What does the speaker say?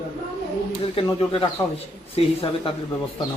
তাদেরকে নজরে রাখা হয়েছে, সেই হিসাবে তাদের ব্যবস্থা নেওয়া।